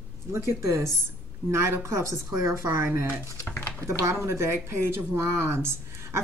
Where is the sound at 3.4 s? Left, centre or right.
Left.